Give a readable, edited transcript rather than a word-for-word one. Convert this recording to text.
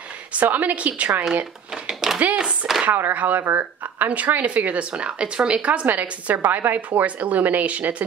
So I'm gonna keep trying it. This powder, however, I'm trying to figure this one out. It's from It Cosmetics. It's their Bye Bye Pores Illumination. It's a